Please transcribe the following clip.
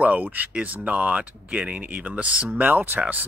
Roach is not getting even the smell test.